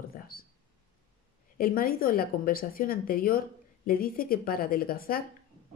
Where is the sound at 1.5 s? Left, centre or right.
Left.